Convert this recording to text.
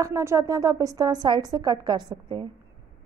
रखना चाहते हैं तो आप इस तरह साइड से कट कर सकते हैं।